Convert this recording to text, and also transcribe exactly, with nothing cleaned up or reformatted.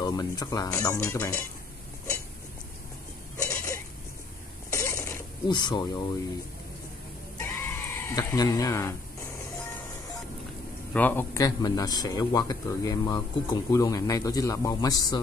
Đội mình rất là đông nha các bạn. Úi trời ơi, rất nhanh nha. Rồi ok, mình sẽ qua cái tựa game cuối cùng của video ngày hôm nay, đó chính là Ball Master.